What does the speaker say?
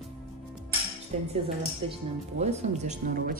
Штанці з еластичним поясом зі шнурочком.